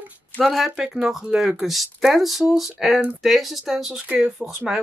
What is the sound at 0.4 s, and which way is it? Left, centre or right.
Speech, centre.